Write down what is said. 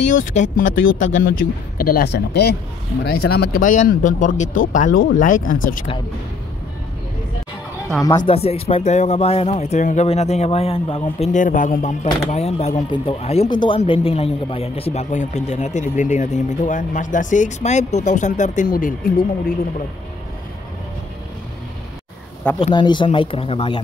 Vios, kahit mga Toyota, ganun yung kadalasan, okay? Maraming salamat, kabayan. Don't forget to follow, like, and subscribe. Mazda CX-5 tayo, kabayan, no? Ito yung gawin natin, kabayan. Bagong fender, bagong bumper, kabayan, bagong pinto. Yung pintuan, blending lang yung kabayan. Kasi bago yung fender natin, i-blending natin yung pintuan. Mazda CX-5 2013 model. Luma modelo na pala. Tapos na Nissan Micra, kabayan.